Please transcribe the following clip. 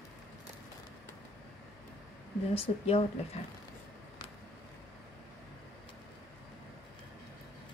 เนื้อสุดยอดเลยค่ะ